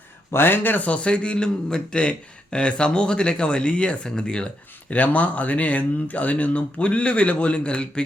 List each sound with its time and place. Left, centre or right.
0.3 s speech: left
0.9 s a man's voice: left
4.9 s a man's voice: left